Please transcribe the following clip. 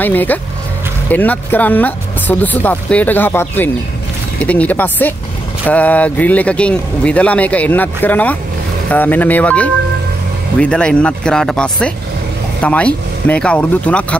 මේක එන්නත් කරන්න සුදුසු තත්වයට ගහපත් වෙන්නේ. ඉතින් ඊට පස්සේ ග්‍රිල් එකකින් විදලා මේක එන්නත් කරනවා. මෙන්න මේ වගේ විදලා එන්නත් කරාට පස්සේ තමයි මේක අවුරුදු 3ක්.